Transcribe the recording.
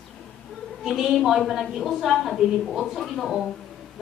Kini mao'y panaghiusa nga dili buot sa Ginoo.